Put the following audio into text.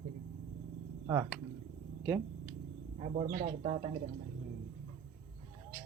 હા, કેમ? આ બોર્ડમાં ટાંકી દેવાનું.